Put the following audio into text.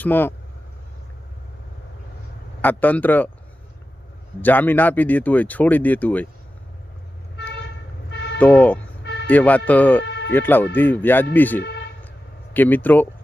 આ તંત્ર જામીન આપી દેતું હોય, છોડી દેતું હોય, તો એ વાત એટલા બધી વ્યાજબી છે કે મિત્રો.